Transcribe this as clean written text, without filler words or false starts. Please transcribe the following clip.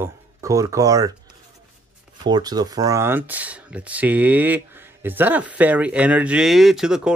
Code card. 4 to the front. Let's see. Is that a fairy energy to the code?